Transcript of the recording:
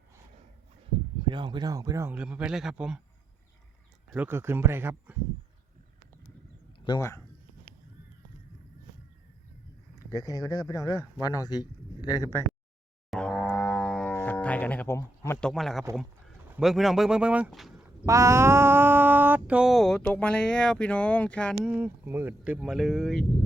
พี่น้องพี่น้องพี่น้องเรือมันไปเลยครับผม รถก็ขึ้นไปได้ครับ เบิ่งว่า เดี๋ยวแค่นี้ก็ได้อครับพี่น้องเด้อว่าน้องสิเล่นขึ้นไป ทักทายกันนะครับผมมันตกมาแล้วครับผม เบิ้งพี่น้องเบิ้งเบิ้งเบิ้งเบิ้ง ปาดโทตกมาแล้วพี่น้องฉันมืดตึบมาเลย